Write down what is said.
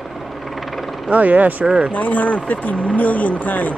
Oh yeah, sure. 950 million times.